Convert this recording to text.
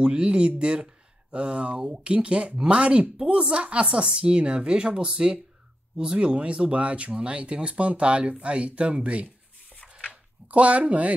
O Líder, quem que é? Mariposa Assassina. Veja você os vilões do Batman, né? E tem um espantalho aí também. Claro, né?